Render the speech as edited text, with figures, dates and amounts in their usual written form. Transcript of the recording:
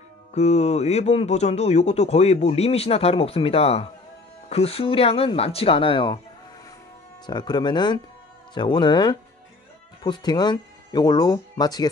그 일본 버전도 요것도 거의 뭐 limit이나 다름없습니다. 그 수량은 많지가 않아요. 자, 그러면은 자, 오늘 포스팅은 요걸로 마치겠습니다.